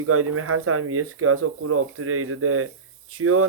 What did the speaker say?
이르매 한 사람이 예수께 와서 꿇어 엎드려 이르되 주여.